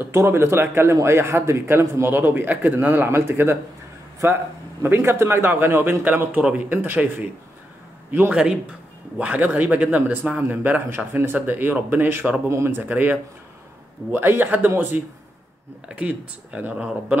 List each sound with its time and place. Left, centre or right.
0.0 s speech: right
12.4 s speech: right
12.8 s speech: right